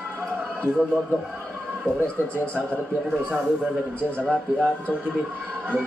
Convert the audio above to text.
Tuivawl North Block Congress ten cheng 1000 an pe a, Pu Rosanga New Vervek in cheng 500 a pe a, Pi Chawngkimi.